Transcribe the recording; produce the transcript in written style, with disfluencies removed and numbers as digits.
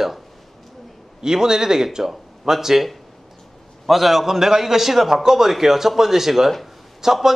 2분의 1이 되겠죠. 맞지? 맞아요. 그럼 내가 이거 식을 바꿔버릴게요. 첫 번째 식을. 첫 번째.